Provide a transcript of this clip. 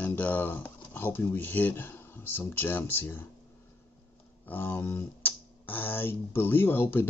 And hoping we hit some gems here. I believe I opened